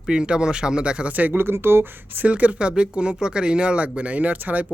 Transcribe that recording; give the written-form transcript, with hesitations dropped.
প্রিন্টটা মনে সামনে দেখা যাচ্ছে। এগুলো কিন্তু সিল্কের ফ্যাব্রিক, কোনো প্রকার ইনার লাগবে না, ইনার ছাড়াই।